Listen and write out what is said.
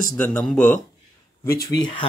Is the number which we have.